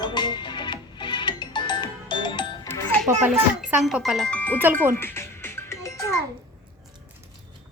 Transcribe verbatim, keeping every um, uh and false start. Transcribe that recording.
पप्पाला सांग, सांग पप्पाला, उचल फोन.